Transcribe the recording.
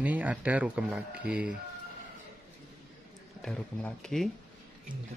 Ini ada rukem lagi. Ada rukem lagi.